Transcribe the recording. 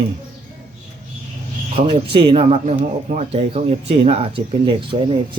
ของเอฟซีเนาะ มักในหัวอกหัวใจของเอฟซีเนาะ อาจจะเป็นเลขสวยในเอฟซี